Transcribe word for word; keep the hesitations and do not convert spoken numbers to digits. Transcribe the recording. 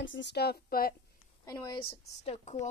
And stuff, but anyways, it's still cool.